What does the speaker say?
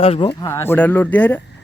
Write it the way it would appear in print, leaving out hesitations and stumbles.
আসবো, ওটা লোড দিয়ে।